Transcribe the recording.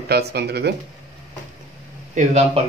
புட்டாஸ் வந்துடுது. இதுதான் பல்லு.